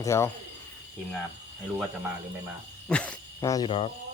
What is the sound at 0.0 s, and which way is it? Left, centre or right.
Speech, centre.